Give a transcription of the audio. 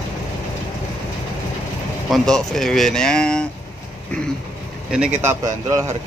Untuk VW nya ini kita bandrol harga.